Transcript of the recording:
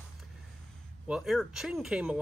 Well, Eric Ching came along.